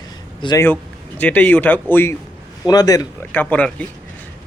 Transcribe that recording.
তো যাই হোক, যেটাই উঠাক, ওই ওনাদের কাপড় আর কি।